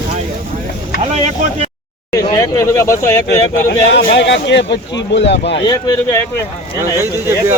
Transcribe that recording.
હાલો, 71, 21 રૂપિયા, 221, 21 રૂપિયા. ભાઈ, કા કે 25 બોલ્યા ભાઈ. 21 રૂપિયા, 21.